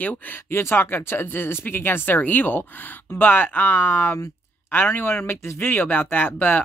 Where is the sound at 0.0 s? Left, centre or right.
Left.